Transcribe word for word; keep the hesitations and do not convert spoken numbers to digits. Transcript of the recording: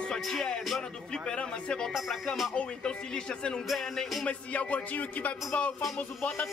Sua tia é dona do fliperama, cê volta pra cama ou então se lixa, cê não ganha nenhuma. Esse é o gordinho que vai pro baú, o famoso bota.